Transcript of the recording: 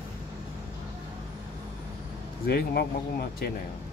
Dưới không móc, móc trên này.